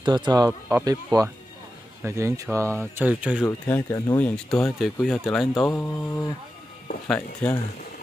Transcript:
Tôi cho ở bên bùa là chuyện cho chơi chơi rượu thế thì nó những tôi thì cũng cho lấy đó lại thế.